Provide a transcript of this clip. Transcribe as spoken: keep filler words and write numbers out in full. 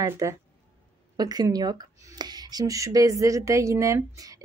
Nerede? Bakın yok. Şimdi şu bezleri de yine.